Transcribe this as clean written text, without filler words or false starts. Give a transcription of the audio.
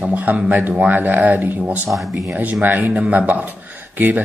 Muhammed və alə alihi və sahbihi ecmaîn. Əmmə ba'd. Qeybət.